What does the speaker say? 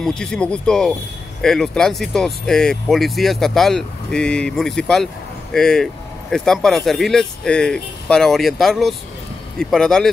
Muchísimo gusto, los tránsitos, policía estatal y municipal están para servirles, para orientarlos y para darles.